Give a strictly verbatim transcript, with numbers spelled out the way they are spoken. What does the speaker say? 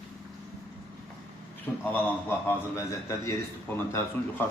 Bütün avadanlıqlar hazır vəziyyətdədir. Yeri istipolla təchiz olunmuş. Yuxarı.